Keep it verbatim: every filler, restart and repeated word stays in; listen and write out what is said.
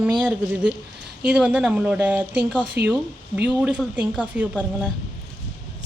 செம்மையாக இருக்குது இது. இது வந்து நம்மளோட think of you, beautiful think of you பாருங்களேன்.